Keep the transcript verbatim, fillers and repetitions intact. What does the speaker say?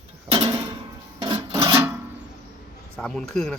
ครับ สามหุ่นครึ่งนะ